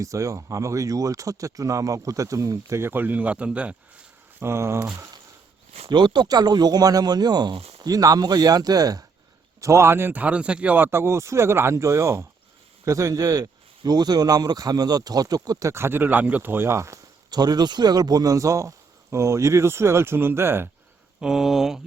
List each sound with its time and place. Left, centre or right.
0.0 s speech: right; by 3.8 s centre
4.4 s speech: right
5.9 s speech: right
7.9 s speech: right
9.6 s speech: right
17.3 s speech: right
21.2 s speech: centre